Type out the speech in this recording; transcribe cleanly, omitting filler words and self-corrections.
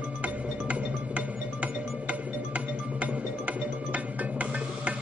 (no speech)